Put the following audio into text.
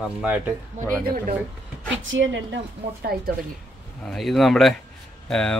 നന്നായിട്ട് വിളഞ്ഞിട്ടുണ്ട്. പിച്ചിയെല്ലാം മൊട്ടായി തുടങ്ങി. ഇത് നമ്മുടെ